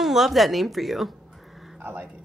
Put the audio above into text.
Love that name for you. I like it.